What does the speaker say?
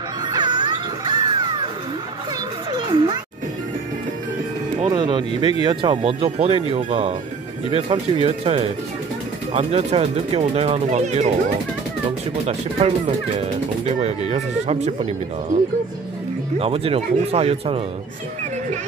오늘은 202열차 먼저 보낸 이유가 232열차에 앞열차에 늦게 운행하는 관계로 정시보다 18분 늦게 동대구역에 6시 30분입니다. 나머지는 공사 열차는